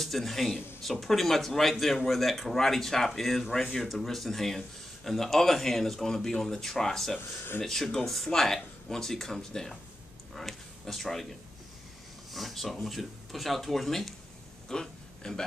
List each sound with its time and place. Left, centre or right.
0.0 s a man's voice: centre
7.2 s speech: left
7.6 s a man's voice: centre
14.7 s a sound: centre